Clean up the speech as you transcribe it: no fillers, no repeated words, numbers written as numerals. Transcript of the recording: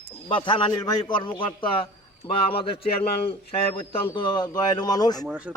বা থানা নির্বাহী কর্মকর্তা বা আমাদের চেয়ারম্যান সাহেব অত্যন্ত দয়ালু মানুষ।